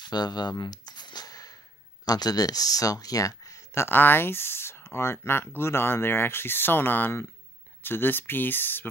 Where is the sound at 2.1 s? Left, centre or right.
Left.